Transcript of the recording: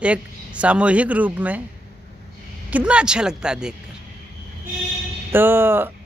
एक सामूहिक रूप में, कितना अच्छा लगता है देखकर। तो।